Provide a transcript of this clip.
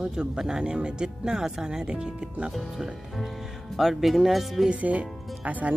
जो बनाने में जितना आसान है, देखिए कितना खूबसूरत है और बिगनर्स भी इसे आसानी।